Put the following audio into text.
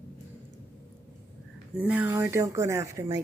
No, don't go after my